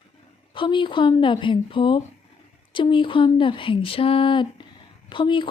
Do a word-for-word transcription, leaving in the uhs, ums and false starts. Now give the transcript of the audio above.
เพราะมีความดับแห่งภพ จึงมีความดับแห่งชาติ เพราะมี